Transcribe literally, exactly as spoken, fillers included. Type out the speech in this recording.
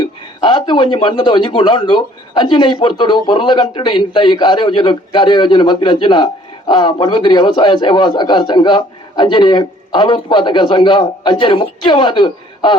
ಆತ ಒಂಜಿ ಮಣ್ಣದ ಒಂಜಿ ಗುಣ ಉಂಡು. ಅಂಚಿನ ಈ ಪೊರ್ತುಡು ಪೊರ್ಲ ಗಂಟುಡು ಇಂಥ ಈ ಕಾರ್ಯಯೋಜನೆ ಕಾರ್ಯಯೋಜನೆ ಮತ್ತಿನ ಅಂಚಿನ ಆ ಪಡುಬಿದ್ರಿ ವ್ಯವಸಾಯ ಸೇವಾ ಸಹಕಾರ ಸಂಘ, ಅಂಚನೆ ಹಾಲು ಉತ್ಪಾದಕ ಸಂಘ, ಅಂಚನೆ ಮುಖ್ಯವಾದ. ಆ.